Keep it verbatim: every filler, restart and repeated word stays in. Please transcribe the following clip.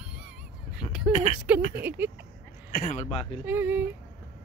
Kalmos ka ni. Malbahil.